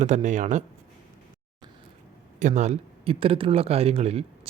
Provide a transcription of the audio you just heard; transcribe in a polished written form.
തന്നെയാണ്. എന്നാൽ ഇത്തരത്തിലുള്ള കാര്യങ്ങളിൽ.